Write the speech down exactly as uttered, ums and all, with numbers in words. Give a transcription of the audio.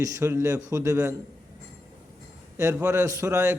শরীরে ফু দেবেন। এরপরে সূরা।